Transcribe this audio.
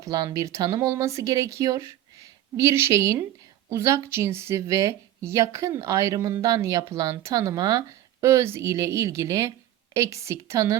Yapılan bir tanım olması gerekiyor. Bir şeyin uzak cinsi ve yakın ayrımından yapılan tanıma öz ile ilgili eksik tanım.